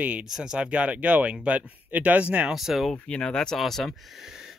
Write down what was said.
Since I've got it going, but it does now, so, you know, that's awesome.